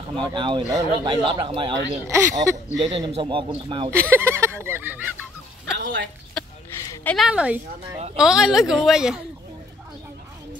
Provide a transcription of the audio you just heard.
ខ្មោចឲ្យលើលើបាយឡប់ដាក់ខ្មោចឲ្យទៀតអរនិយាយទៅខ្ញុំសូមអរគុណខ្មោច ឯណាលុយអូឲ្យលុយគ្រូវិញ។